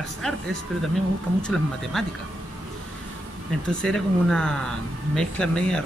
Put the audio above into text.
Las artes, pero también me gustan mucho las matemáticas. Entonces era como una mezcla media.